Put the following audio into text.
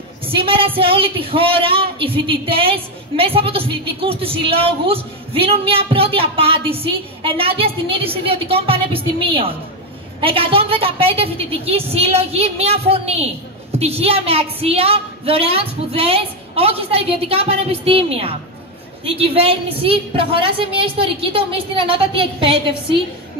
Σήμερα σε όλη τη χώρα οι φοιτητές μέσα από τους φοιτητικούς τους συλλόγους δίνουν μια πρώτη απάντηση ενάντια στην ίδρυση ιδιωτικών πανεπιστημίων. 115 φοιτητικοί σύλλογοι, μία φωνή. Πτυχία με αξία, δωρεάν σπουδές, όχι στα ιδιωτικά πανεπιστήμια. Η κυβέρνηση προχωρά σε μια ιστορική τομή στην ανώτατη εκπαίδευση.